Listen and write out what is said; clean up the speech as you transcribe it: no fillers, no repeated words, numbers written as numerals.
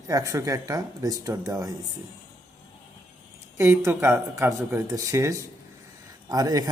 100কে একটা রেজিস্টার দেওয়া হয়েছে। এই তো কার্যকারিতা শেষ। আর এখানে।